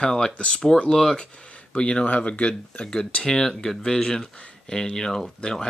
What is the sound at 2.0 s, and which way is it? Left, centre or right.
Speech, left.